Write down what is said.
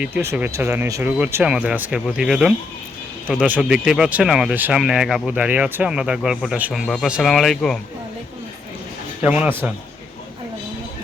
দ্বিতীয় শুভেচ্ছা জানিয়ে শুরু করছে আমাদের আজকের প্রতিবেদন। তো দর্শক দেখতেই পাচ্ছেন আমাদের সামনে এক আপু দাঁড়িয়ে আছে, আমরা তার গল্পটা শুনবো। আপু আসসালামু আলাইকুম। ওয়ালাইকুম আসসালাম। কেমন আছেন? আল্লাহ।